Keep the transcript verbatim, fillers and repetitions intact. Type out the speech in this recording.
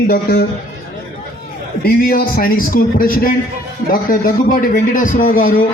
Doctor D V R Sainik School President Doctor Daggubati Venkateswararao గారు.